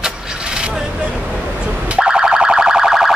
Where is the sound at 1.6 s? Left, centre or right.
Centre.